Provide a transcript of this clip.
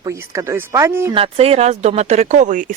Поїздка до Іспанії, на цей раз до материкової.